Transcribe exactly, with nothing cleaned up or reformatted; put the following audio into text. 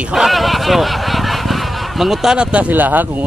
So mangutana ta sila ha kung.